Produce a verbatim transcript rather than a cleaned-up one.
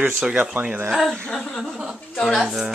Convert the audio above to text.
So we got plenty of that. Donuts. And, uh,